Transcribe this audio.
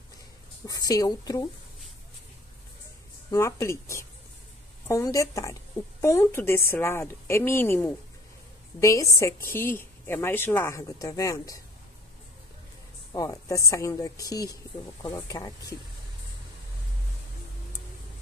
O feltro no aplique. Com um detalhe, o ponto desse lado é mínimo, desse aqui é mais largo, tá vendo? Ó, tá saindo aqui, eu vou colocar aqui.